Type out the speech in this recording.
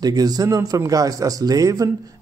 De Gesinnung vom Geist es Läwen.